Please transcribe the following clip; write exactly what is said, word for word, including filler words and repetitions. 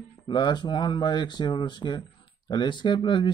plus one by x whole square। তাহলে square plus B.